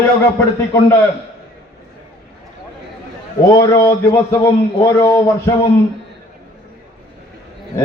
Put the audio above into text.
ഉപയോഗപ്പെടുത്തിക്കൊണ്ട് ഓരോ ദിവസവും ഓരോ വർഷവും.